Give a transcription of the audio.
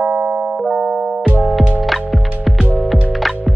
(no speech)